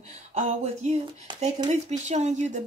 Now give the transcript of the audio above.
With you. They can at least be showing you the